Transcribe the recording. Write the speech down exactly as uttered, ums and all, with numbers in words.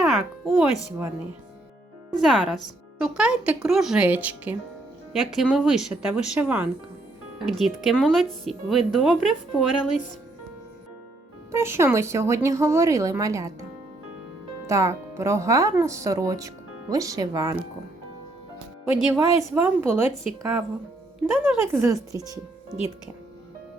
Так, ось вони. Зараз шукайте кружечки, якими вишита вишиванка. Так, дітки, молодці, ви добре впорались. Про що ми сьогодні говорили, малята? Так, про гарну сорочку, вишиванку. Сподіваюсь, вам було цікаво. До нових зустрічей, дітки!